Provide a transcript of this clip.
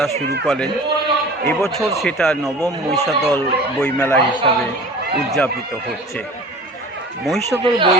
শুরু করেন। এবছর সেটা নবম মহিষাদল বইমেলা হিসাবে উদযাপিত হচ্ছে। মহিষাদল বই